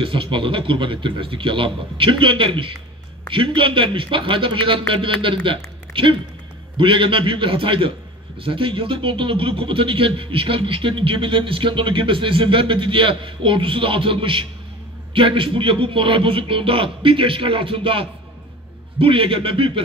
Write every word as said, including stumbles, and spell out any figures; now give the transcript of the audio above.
Saçmalığına kurban ettirmezdik, yalan mı? Kim göndermiş? Kim göndermiş? Bak Haydarpaşa Garı merdivenlerinde. Kim? Buraya gelmem büyük bir hataydı. Zaten Yıldırım Orduları grup komutanı iken işgal güçlerinin gemilerinin İskenderun'a girmesine izin vermedi diye ordusu da atılmış. Gelmiş buraya bu moral bozukluğunda, bir de işgal altında. Buraya gelmem büyük bir